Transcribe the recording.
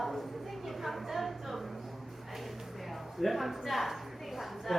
선생님 방자를 좀 알려주세요. 예? 방자, 선생님 방자.